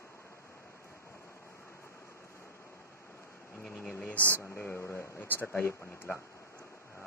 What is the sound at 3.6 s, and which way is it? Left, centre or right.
Speech, centre.